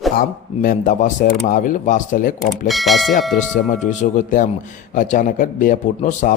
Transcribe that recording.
આમ મહેમદાવાદ શહેરમાં આવેલ વાત્સલ્ય કોમ્પ્લેક્સ પાસે આપ દ્રશ્યમાં જોઈ શકો તેમ અચાનક જ 2 ફૂટનો સાપ.